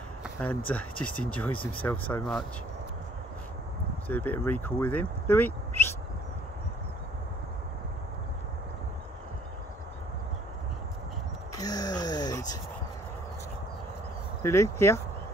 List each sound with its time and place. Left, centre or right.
0.2 s a sound: centre
0.7 s speech: centre
4.1 s speech: centre
11.5 s groan: centre
14.4 s speech: centre